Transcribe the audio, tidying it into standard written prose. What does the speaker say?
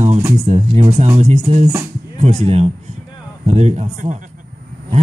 Amatista. You know where San Batista is? Of course you don't. Oh, fuck.